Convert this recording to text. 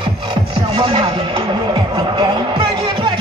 Show 'em how we do it every day. Bring it back.